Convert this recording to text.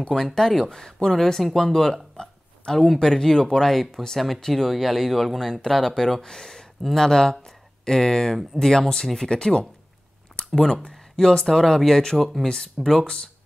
Comentario. Bueno, de vez en cuando algún perdido por ahí pues se ha metido y ha leído alguna entrada, pero nada, digamos, significativo. Bueno, yo hasta ahora había hecho mis blogs.